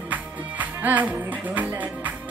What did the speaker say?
Awuyihlulana.